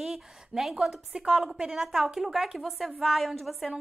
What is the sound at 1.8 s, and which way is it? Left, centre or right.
A woman's voice, centre.